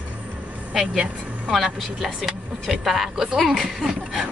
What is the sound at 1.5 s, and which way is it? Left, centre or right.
Speech, centre.